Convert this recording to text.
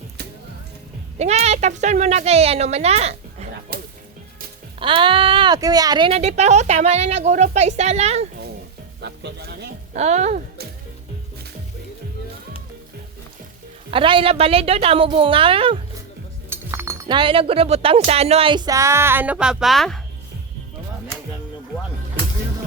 Tinga, tapson mo na kay ano man na. Ah, kay ari na di pa ho. Tama na na guro pa isa lang. Oo. Tapos na ni. Oh. Aray, ila balay do, damo bunga. Na naguro butang sa ano ay sa ano, Papa? Kami ang buwan.